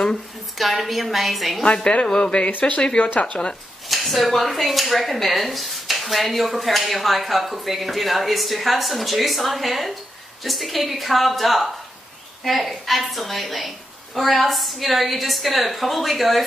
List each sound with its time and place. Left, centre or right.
0.6 s speech: centre
2.0 s speech: left
2.6 s speech: left
3.9 s a woman's voice: centre